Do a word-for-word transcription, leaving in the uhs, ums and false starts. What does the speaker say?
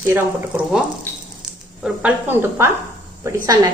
சீரகம் போட்டுக்கிடுவோம். ஒரு பல் பூண்டுப்பா பொடிசா.